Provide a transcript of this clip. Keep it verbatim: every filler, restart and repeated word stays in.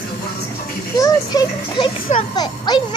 No, take a picture of it. Right.